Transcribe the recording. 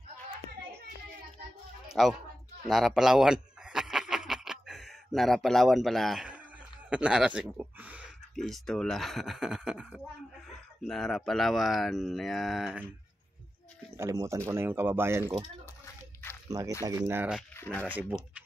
Aw, Nara Palawan. Nara Palawan pala. Nara Cebu. Pistola. Nara Palawan. Ayan. Kalimutan ko na yung kababayan ko. Bakit naging Nara? Nara Cebu.